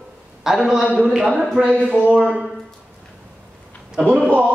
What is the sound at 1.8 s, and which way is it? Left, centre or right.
Speech, right.